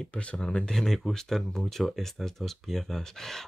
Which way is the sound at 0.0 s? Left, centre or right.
Left.